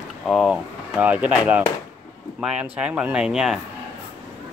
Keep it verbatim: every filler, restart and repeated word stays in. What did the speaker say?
Ồ, rồi cái này là mai ánh sáng bằng này nha.